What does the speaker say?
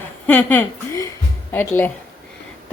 એટલે.